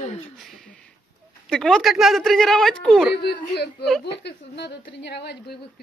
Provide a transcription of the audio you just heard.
Так вот как надо тренировать кур. Вот как надо тренировать боевых.